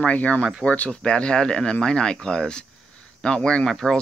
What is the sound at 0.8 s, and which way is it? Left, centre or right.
Speech, left.